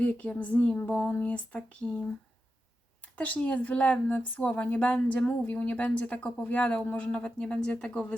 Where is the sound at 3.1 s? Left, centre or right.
Centre.